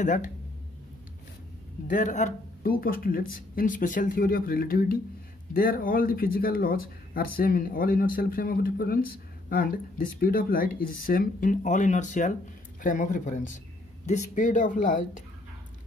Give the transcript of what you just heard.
That there are two postulates in special theory of relativity. There all the physical laws are same in all inertial frame of reference, and the speed of light is same in all inertial frame of reference. The speed of light